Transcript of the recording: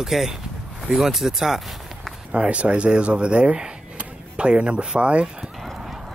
Okay, we're going to the top. All right, so Isaiah's over there. Player number 5.